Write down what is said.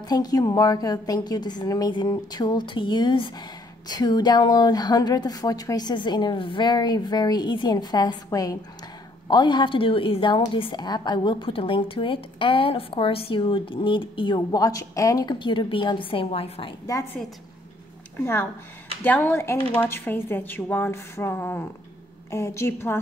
Thank you, Marco. Thank you. This is an amazing tool to use to download hundreds of watchfaces in a very, very easy and fast way. All you have to do is download this app. I will put a link to it. And of course, you need your watch and your computer be on the same Wi-Fi. That's it. Now, download any watch face that you want from G Plus.